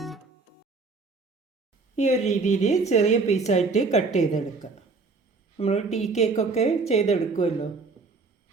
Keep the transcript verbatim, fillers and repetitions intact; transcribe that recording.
ഈ ഒരു രീതിയിൽ ചെറിയ പീസായിട്ട് കട്ട് ചെയ്തെടുക്കുക. നമ്മൾ ടീ കേക്കൊക്കെ ചെയ്തെടുക്കുമല്ലോ.